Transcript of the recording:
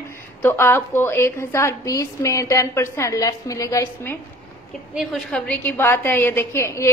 तो आपको 1020 में 10% लेस मिलेगा। इसमें कितनी खुशखबरी की बात है। ये देखिए, ये।